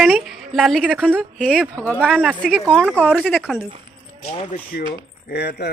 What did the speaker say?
ଲାଲିକି ଦେଖନ୍ତୁ, ହେ ଭଗବାନ, ଆସିକି କ'ଣ କରୁଛି ଦେଖନ୍ତୁ। କ'ଣ ଦେଖିବ?